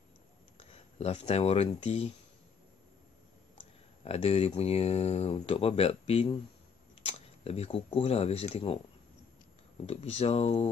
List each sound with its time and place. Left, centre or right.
0.6 s speech: left
3.5 s speech: left
9.8 s speech: left